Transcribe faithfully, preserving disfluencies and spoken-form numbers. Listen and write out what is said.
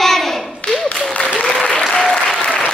Bennett.